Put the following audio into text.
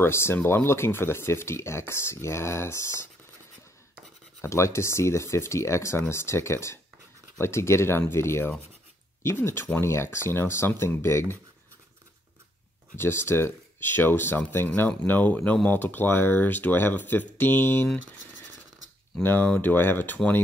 For a symbol, I'm looking for the 50X. Yes. I'd like to see the 50X on this ticket. I'd like to get it on video. Even the 20X, you know, something big. Just to show something. No, no, no multipliers. Do I have a 15? No. Do I have a 20?